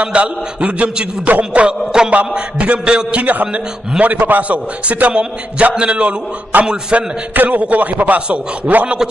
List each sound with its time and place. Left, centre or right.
0.0 s a man's voice: right
3.2 s a man's voice: right
7.3 s a man's voice: right